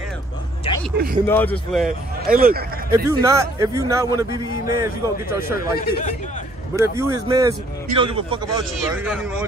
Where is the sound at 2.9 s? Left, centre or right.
Centre.